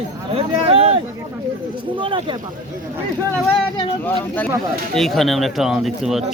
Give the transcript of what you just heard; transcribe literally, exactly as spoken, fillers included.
এইখানে আমরা একটা মাল দেখতে পাচ্ছি।